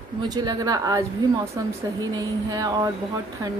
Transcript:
मुझे लग रहा आज भी मौसम सही नहीं है और बहुत ठंड।